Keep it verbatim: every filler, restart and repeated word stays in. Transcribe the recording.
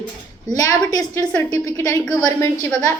Lab tested certificate आणि गव्हर्नमेंटची बघा.